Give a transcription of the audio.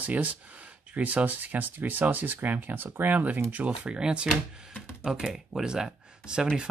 Celsius. Degree Celsius cancel degree Celsius, gram cancel gram, leaving joule for your answer. Okay, what is that? 75.